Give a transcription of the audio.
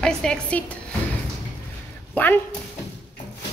Where's the exit? One.